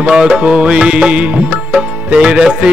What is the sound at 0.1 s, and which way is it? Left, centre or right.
Music, centre.